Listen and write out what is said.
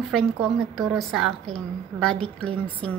Friend ko ang nagturo sa akin, body cleansing.